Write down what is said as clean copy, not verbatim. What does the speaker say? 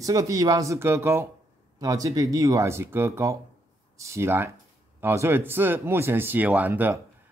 这个地方是割钩啊，这边右还是割钩起来啊，所以这目前写完的。